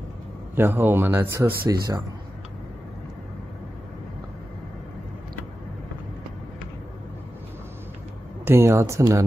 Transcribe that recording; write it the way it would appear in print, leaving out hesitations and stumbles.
然后我们来测试一下。电压正来。